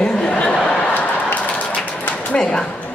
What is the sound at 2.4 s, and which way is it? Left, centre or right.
Speech, centre.